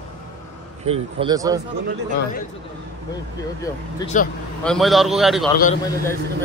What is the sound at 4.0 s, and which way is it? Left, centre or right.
Speech, centre.